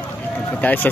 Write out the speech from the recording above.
Dito po tayo sa